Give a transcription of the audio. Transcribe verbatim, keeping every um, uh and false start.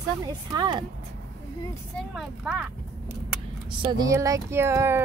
Sun is hot. Mm-hmm. It's in my back. So do you like your